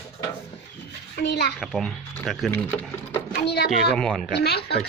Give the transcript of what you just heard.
อันนี้ล่ะ ครับผมถ้าขึ้น อันนี้ล่ะ เกก็มอนก็ เห็นไหม ไป